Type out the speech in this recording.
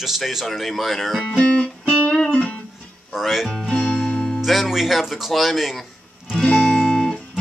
Just stays on an A minor. All right. Then we have the climbing.